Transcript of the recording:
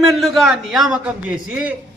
చైర్మన్లుగా నియామకం చేసి.